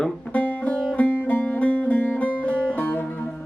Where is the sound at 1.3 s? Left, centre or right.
Left.